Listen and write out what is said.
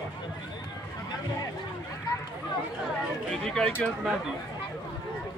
Die kijken, daarna die.